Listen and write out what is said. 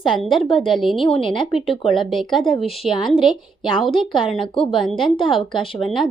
ಸಂದರ್ಭದಲ್ಲಿ ನೀವು ನೆನಪಿಟ್ಟುಕೊಳ್ಳಬೇಕಾದ ವಿಷಯ ಅಂದರೆ, ಯಾವುದೇ ಕಾರಣಕ್ಕೂ ಬಂದಂತಹ ಅವಕಾಶವನ್ನು.